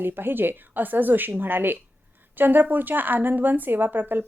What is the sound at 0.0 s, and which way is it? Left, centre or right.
Speech, right.